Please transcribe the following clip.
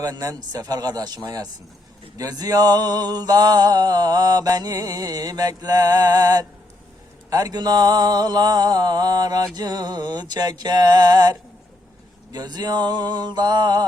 Benden Sefer kardeşime gelsin. Gözü yolda beni bekler. Her gün ağlar, acı çeker. Gözü yolda.